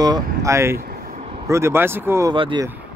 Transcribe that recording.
I rode the bicycle over there.